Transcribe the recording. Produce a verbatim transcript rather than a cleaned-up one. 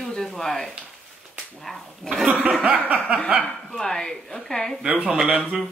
He was just like, wow. Like, okay. They was from Atlanta too?